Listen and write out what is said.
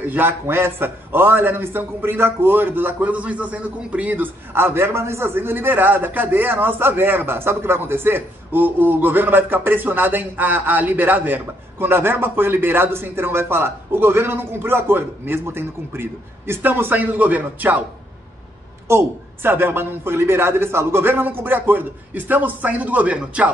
Já com essa, olha, não estão cumprindo acordos, acordos não estão sendo cumpridos, a verba não está sendo liberada, cadê a nossa verba? Sabe o que vai acontecer? O governo vai ficar pressionado a liberar a verba. Quando a verba for liberada, o Centrão vai falar, o governo não cumpriu o acordo, mesmo tendo cumprido. Estamos saindo do governo, tchau. Ou, se a verba não for liberada, eles falam, o governo não cumpriu acordo, estamos saindo do governo, tchau.